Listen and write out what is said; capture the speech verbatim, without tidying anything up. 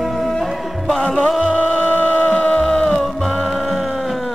Paloma.